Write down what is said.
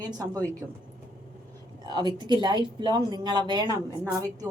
സംഭവിക്കും. ആ വ്യക്തിക്ക് ലൈഫ് ലോങ് നിങ്ങളെ വേണം എന്ന് ആ വ്യക്തി.